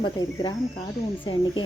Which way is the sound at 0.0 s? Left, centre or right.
Centre.